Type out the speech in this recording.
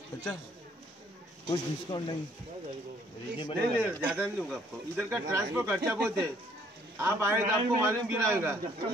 अच्छा, कुछ डिस्काउंट नहीं? नहीं, ज़्यादा नहीं दूंगा आपको। इधर का ट्रांसपोर्ट खर्चा बहुत है। आप आए तो आपको मालूम भी रहेगा।